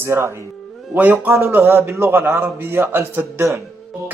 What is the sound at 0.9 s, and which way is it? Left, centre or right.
Speech, right.